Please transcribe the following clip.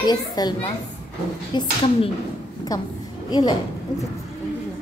Yes سلمى، yes come come، يلا انت.